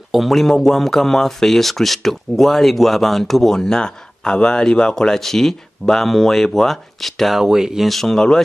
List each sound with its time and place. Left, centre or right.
0.1 s speech: centre
7.3 s speech: centre
7.9 s speech: centre